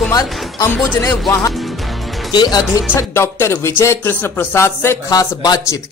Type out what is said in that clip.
कुमार अंबुज ने वहां के अधीक्षक डॉक्टर विजय कृष्ण प्रसाद से खास बातचीत।